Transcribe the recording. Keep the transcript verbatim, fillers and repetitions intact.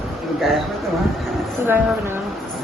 গায়ে হবে তো মা? গায়ে হবে না।